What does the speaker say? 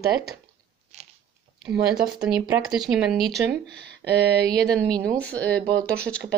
Tak. Moneta w stanie praktycznie menniczym. Jeden minus, bo troszeczkę.